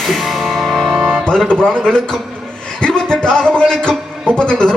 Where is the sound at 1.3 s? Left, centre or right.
Left.